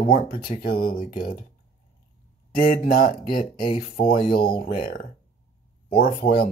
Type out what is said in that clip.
Weren't particularly good. Did not get a foil rare or a foil.